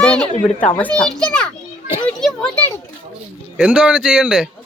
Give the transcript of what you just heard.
ഇതാണ് ഇവിടുത്തെ അവസ്ഥ. എന്തോ അവനെ ചെയ്യണ്ടേ?